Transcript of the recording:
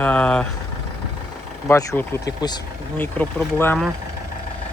Бачу тут якусь мікропроблему.